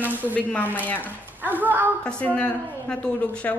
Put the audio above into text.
Ng tubig mamaya. I'll go out. Kasi natulog siya.